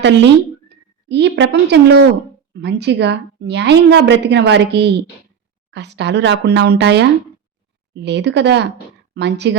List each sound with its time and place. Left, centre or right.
1.0 s a woman's voice: right